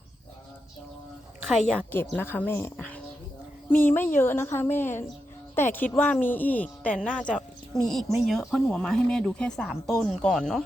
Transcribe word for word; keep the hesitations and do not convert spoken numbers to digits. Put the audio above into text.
ใครอยากเก็บนะคะแม่ มีไม่เยอะนะคะแม่ แต่คิดว่ามีอีก แต่น่าจะมีอีกไม่เยอะเพราะหนูเอามาให้แม่ดูแค่สามต้นก่อนเนาะ